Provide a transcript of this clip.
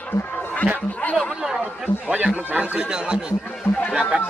ขออย่างมัน 30 อยากตัด